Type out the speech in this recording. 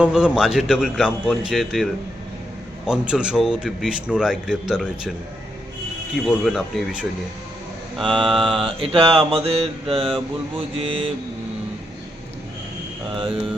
দাদা, মাঝের ডাবুর গ্রাম পঞ্চায়েতের অঞ্চল সভাপতি বিষ্ণু রায় গ্রেপ্তার হয়েছেন, কি বলবেন আপনি এই বিষয় নিয়ে? এটা আমাদের বলবো যে।